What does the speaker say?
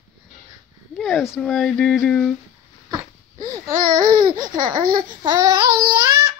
Yes, my doo-doo.